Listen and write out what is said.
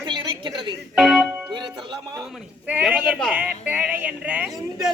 இருக்கின்றது. உயிரை தரலாமா? பேழை என்ற இந்த.